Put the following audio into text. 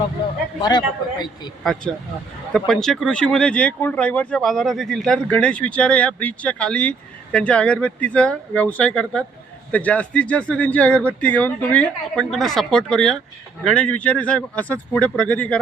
बऱ्यापैकी. अच्छा, तर पंचक्रोशीमध्ये जे कोण रविवारच्या बाजारात येतील तर गणेश विचारे ह्या ब्रिजच्या खाली त्यांच्या अगरबत्तीचा व्यवसाय करतात, तर जास्तीत जास्त त्यांची अगरबत्ती घेऊन तुम्ही आपण त्यांना सपोर्ट करूया. गणेश विचारे साहेब, असंच पुढे प्रगती करा.